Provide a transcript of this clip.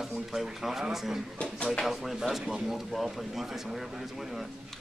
And we play with confidence and play California basketball, move the ball, play defense, and we're able to get the win tonight.